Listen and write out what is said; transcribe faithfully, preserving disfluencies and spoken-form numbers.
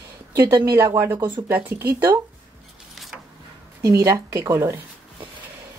Yo también la guardo con su plastiquito. Y mirad qué colores.